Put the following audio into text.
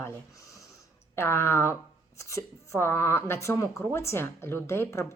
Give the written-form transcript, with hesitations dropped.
На цьому кроці людей.